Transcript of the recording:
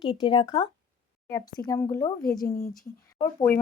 কেটে রাখা ক্যাপসিকামগুলো ভেজে নিয়েছি। পরিমাণ।